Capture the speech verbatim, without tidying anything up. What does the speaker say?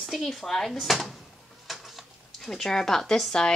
Sticky flags, which are about this size.